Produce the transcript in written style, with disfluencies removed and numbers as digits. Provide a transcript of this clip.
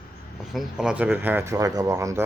Baxın, balaca bir həyəti var qabağında.